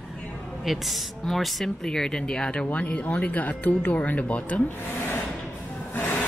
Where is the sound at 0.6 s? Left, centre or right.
Centre; by 4.6 s left.